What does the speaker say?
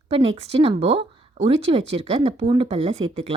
இப்போ நெக்ஸ்ட்டு நம்ம உரித்து வச்சுருக்க இந்த பூண்டு பல்லை சேர்த்துக்கலாம்.